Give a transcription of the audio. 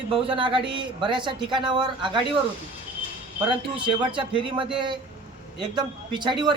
बहुजन आघाडी बऱ्याचशा ठिकाणावर आघाडीवर होती, परंतु शेवटच्या फेरीमध्ये एकदम पिछाडीवर.